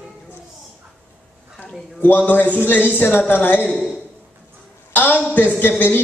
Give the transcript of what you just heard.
Cuando Jesús le dice a Natanael, antes que Felipe